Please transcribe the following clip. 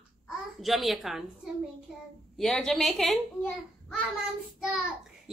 Jamaican. Jamaican. You're Jamaican? Yeah. Mom, I'm stuck.